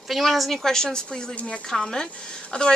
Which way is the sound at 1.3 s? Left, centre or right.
Left.